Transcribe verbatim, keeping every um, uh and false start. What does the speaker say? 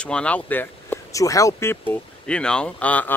One out there to help people, you know, uh,